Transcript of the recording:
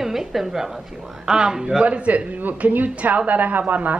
Make them drama if you want. What is it? Can you tell that I have on lashes?